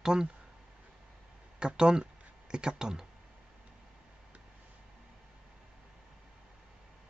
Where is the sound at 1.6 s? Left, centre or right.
Centre.